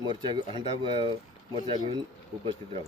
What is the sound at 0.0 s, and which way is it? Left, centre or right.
Speech, centre.